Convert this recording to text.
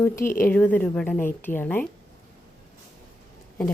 170 രൂപയുടെ നൈറ്റിയാണേ. എന്റെ.